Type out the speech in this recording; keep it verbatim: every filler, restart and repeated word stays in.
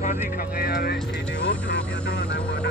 ဖမ်းဆီးခံခဲ့ရတဲ့အခြေအနေကိုကျွန်တော်ပြန်တော့နိုင်ဖို့။